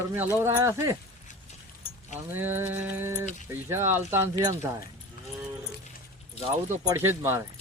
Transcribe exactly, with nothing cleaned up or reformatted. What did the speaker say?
મેં અલવરાયા છે અને પૈસા આલતા નથી એમ થાય. જાવું તો પડશે જ મારે.